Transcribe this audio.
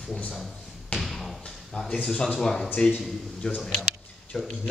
-3。好，那 x 算出来这一题我们就怎么样？就迎。